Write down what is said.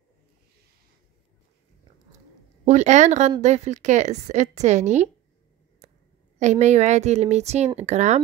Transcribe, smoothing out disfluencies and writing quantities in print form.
والآن غنضيف الكأس الثاني أي ما يعادل 200 غرام.